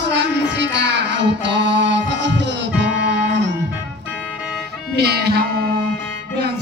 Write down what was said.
ลังสิกล่าวต่อ ขอเฮอพ่อแม่เฮา เมือง